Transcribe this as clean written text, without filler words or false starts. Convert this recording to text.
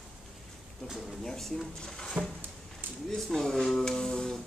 Доброго дня всім. Звісно,